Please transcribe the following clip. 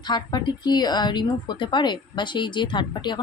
Third party কি remove হতে পারে, বা সেই যে থার্ড পার্টি এখন।